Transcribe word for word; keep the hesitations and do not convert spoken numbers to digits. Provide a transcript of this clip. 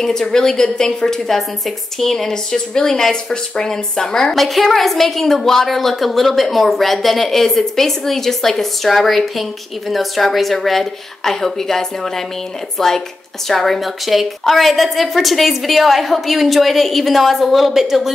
It's a really good thing for two thousand sixteen, and it's just really nice for spring and summer. My camera is making the water look a little bit more red than it is. It's basically just like a strawberry pink, even though strawberries are red. I hope you guys know what I mean. It's like a strawberry milkshake. All right, that's it for today's video. I hope you enjoyed it, even though I was a little bit delusional.